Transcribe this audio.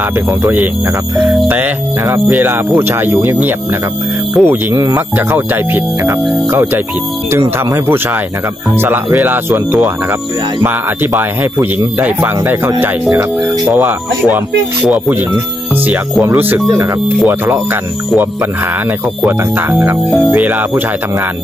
เป็นของตัวเองนะครับ แต่นะครับเวลาผู้ชายอยู่เงียบๆนะครับ ผู้หญิงมักจะเข้าใจผิดนะครับ เข้าใจผิดจึงทำให้ผู้ชายนะครับ สละเวลาส่วนตัวนะครับ มาอธิบายให้ผู้หญิงได้ฟังได้เข้าใจนะครับ เพราะว่ากลัวผู้หญิงเสียความรู้สึกนะครับ กลัวทะเลาะกันกลัวปัญหาในครอบครัวต่างๆนะครับ เวลาผู้ชายทำงาน